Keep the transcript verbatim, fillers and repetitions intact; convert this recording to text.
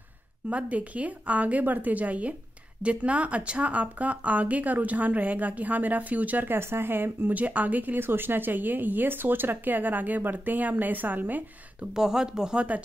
मत देखिए, आगे बढ़ते जाइए। जितना अच्छा आपका आगे का रुझान रहेगा कि हाँ मेरा फ्यूचर कैसा है, मुझे आगे के लिए सोचना चाहिए, ये सोच रख के अगर आगे बढ़ते हैं आप नए साल में तो बहुत बहुत अच्छा।